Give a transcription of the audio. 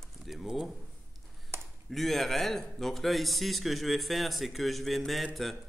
Démo. L'URL. Donc là, ici, ce que je vais faire, c'est que je vais mettre